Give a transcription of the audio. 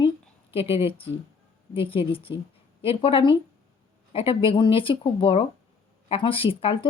কেটে দিচ্ছি, দেখিয়ে দিচ্ছি। এরপর আমি একটা বেগুন নিয়েছি খুব বড়, এখন শীতকাল তো।